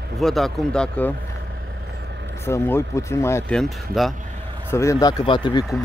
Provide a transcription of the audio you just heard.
Văd acum dacă să mă uit puțin mai atent, da? Să vedem dacă va trebui cu